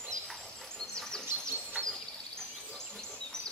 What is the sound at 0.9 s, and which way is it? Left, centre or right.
Insect, centre.